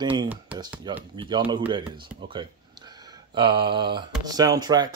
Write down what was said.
That's y'all know who that is. Okay. Soundtraxx.